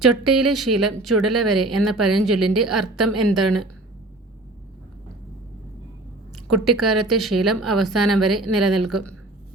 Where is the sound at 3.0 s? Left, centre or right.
Right.